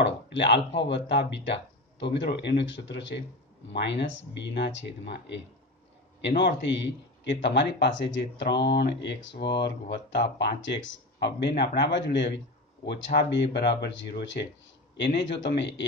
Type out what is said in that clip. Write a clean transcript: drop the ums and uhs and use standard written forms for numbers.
એટલે આલ્ફા વત્તા બીટા. તો મિત્રો, એનું એક સૂત્ર છે માઇનસ બીના છેદમાં એ. એનો અર્થ એ કે તમારી પાસે જે 3 એક્સ વર્ગ વત્તા 5 એક્સ, આ બેને આપણે આ બાજુ લઈ આવી, ઓછા 2 બરાબર 0 છે. એને જો તમે